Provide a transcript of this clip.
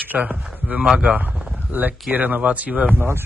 Jeszcze wymaga lekkiej renowacji wewnątrz.